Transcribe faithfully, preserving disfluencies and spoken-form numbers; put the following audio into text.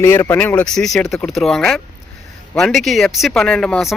Clear பண்ணி உங்களுக்கு CC எடுத்து கொடுத்துருவாங்க. வண்டிக்கு எஃப்சி பன்னெண்டு மாதம்.